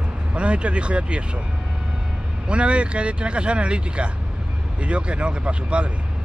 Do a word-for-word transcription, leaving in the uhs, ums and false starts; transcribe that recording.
Bueno, si te dijo ya a ti eso. Una vez que tiene que hacer analítica. Y yo que no, que para su padre.